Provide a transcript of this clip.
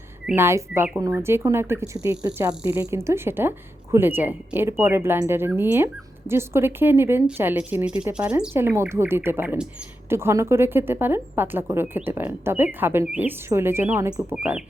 Knife বা যে কোনো একটা কিছু দিয়ে একটু চাপ দিলে কিন্তু সেটা খুলে যায়। এরপরে ব্লেন্ডারে নিয়ে জুস করে খেয়ে নেবেন। চাইলে চিনি দিতে পারেন, চাইলে মধুও দিতে পারেন। একটু ঘন করে খেতে পারেন, পাতলা করেও খেতে পারেন, তবে খাবেন প্লিজ, শরীরের জন্য অনেক উপকার।